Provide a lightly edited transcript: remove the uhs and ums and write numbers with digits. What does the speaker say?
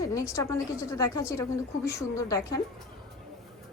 Next আপনাদেরকে যেটা দেখাচ্ছি, এটা কিন্তু খুবই সুন্দর, দেখেন।